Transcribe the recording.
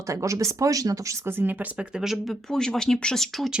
Tego, żeby spojrzeć na to wszystko z innej perspektywy, żeby pójść właśnie przez czucie.